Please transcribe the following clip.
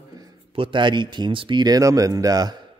Put that 18 speed in them, and